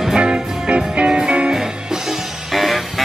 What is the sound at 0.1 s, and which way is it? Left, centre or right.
Music, right.